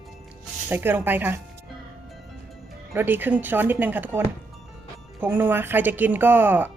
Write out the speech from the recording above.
ใส่เกลือลงไปค่ะ รสดีครึ่งช้อนนิดนึงค่ะทุกคน ผงนัวใครจะกินก็